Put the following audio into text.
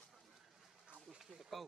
តកោ។